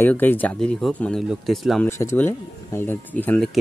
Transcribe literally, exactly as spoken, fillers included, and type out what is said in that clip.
যাই হোক গাইস, যাদেরই হোক, মানে লোকটা এসেছিলো আমরা সাথে বলে এখান থেকে।